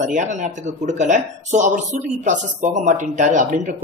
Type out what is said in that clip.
சரியான நேரத்துக்கு கொடுக்கல. ஸோ அவர் ஷூட்டிங் ப்ராசஸ் போக மாட்டேன்ட்டாரு அப்படின்ற.